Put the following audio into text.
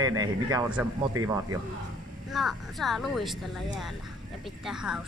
Treeneihin? Mikä on se motivaatio? No, saa luistella jäällä ja pitää hauskaa.